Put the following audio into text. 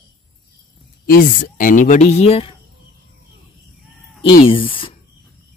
Is anybody here? Is